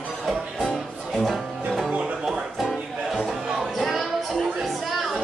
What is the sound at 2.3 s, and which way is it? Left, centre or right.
Music, centre.